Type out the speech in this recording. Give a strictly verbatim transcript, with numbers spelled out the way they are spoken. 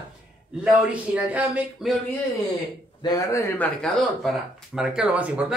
La originalidad. Ah, me, me olvidé de, de agarrar el marcador para marcar lo más importante.